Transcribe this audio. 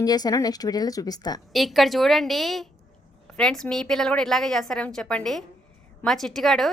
ఏం చేశానో నెక్స్ట్ వీడియోలో చూపిస్తా. ఇక్కడ చూడండి ఫ్రెండ్స్, మీ పిల్లలు కూడా ఇలాగే చేస్తారేమో చెప్పండి. మా చిట్టిగాడు.